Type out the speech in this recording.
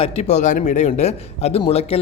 വറ്റിപ്പോകാനും ഇടയുണ്ട്. അത് മുളയ്ക്കൽ.